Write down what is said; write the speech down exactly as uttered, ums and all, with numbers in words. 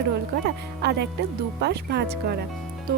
Role করা আর একটা দুপাশ ভাঁজ করা। তো।